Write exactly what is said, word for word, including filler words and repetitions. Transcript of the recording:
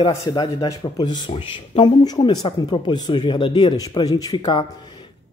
Veracidade das proposições. Então vamos começar com proposições verdadeiras para a gente ficar